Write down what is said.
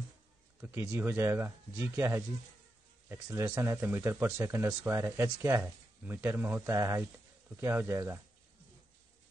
तो kg हो जाएगा। जी क्या है? जी एक्सेलरेशन है तो मीटर पर सेकंड स्क्वायर है। एच क्या है? मीटर में होता है हाइट, तो क्या हो जाएगा?